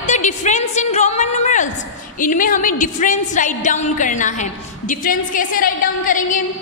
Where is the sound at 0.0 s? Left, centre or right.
Left.